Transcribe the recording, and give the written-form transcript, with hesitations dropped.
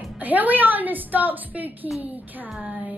Here we are in this dark, spooky cave.